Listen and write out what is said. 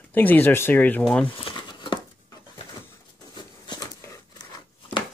I think these are Series 1.